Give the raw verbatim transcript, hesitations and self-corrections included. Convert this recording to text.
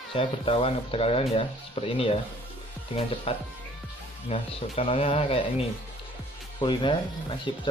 Saya beritahuan kepada kalian ya, seperti ini ya, dengan cepat. Nah, contohnya kayak ini, kuliner nasi pecel.